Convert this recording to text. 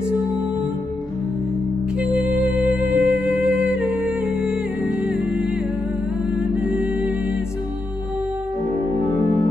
(no speech)